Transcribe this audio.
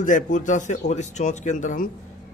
जाए पूरी तरह से। और इस चोंच के अंदर हम